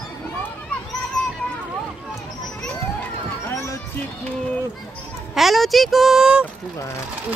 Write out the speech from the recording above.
Hello Chiku. Hello Chiku.